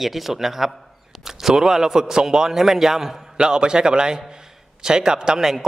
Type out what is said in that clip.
อียดที่สุดนะครับ สมมติว่าเราฝึกส่งบอลให้แม่นยำเราเอาไปใช้กับอะไร ใช้กับตำแหน่ง